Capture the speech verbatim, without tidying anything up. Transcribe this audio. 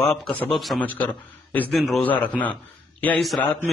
का सबब समझकर इस दिन रोजा रखना या इस रात में।